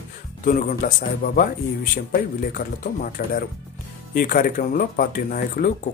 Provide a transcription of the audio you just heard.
తూనుగుంట్ల సాయిబాబా ఈ విషయంపై విలేకరులతో మాట్లాడారు. ఈ కార్యక్రమంలో పార్టీ నాయకులు.